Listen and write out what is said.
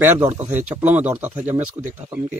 पैर दौड़ता था, ये चप्पलों में दौड़ता था जब मैं इसको देखता था। उनके।